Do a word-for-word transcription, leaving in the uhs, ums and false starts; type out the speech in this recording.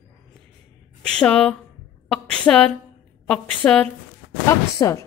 ક્ષ, અક્ષર, અક્ષર, અક્ષર.